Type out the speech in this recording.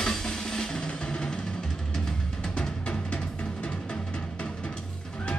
(no speech)